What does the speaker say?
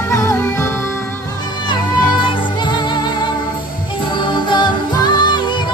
I stand in the light.